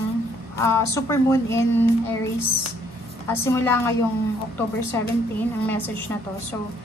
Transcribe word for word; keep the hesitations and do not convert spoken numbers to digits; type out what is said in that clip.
Uh, Supermoon in Aries. Uh, simula ngayong October seventeen, ang message na to. So,